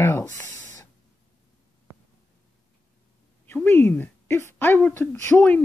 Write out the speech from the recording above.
Else. You mean if I were to join